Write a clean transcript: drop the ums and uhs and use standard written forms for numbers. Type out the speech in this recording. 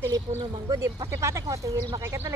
Telepono man gud, di pati-pati ko Ate Wilma kay kato.